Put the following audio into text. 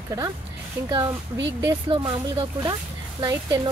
ఇక్కడ. ఇంకా వీక్ డేస్లో మామూలుగా కూడా నైట్ 10.